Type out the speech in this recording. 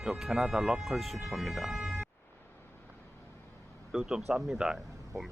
요 캐나다 local super입니다. 이거 좀 쌉니다. 보면.